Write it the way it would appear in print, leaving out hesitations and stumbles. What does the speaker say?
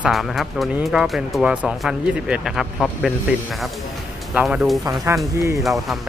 3 นะครับ ตัวนี้ก็เป็นตัว 2021 นะครับท็อปเบนซินนะครับ เรามาดูฟังก์ชันที่เราทำไป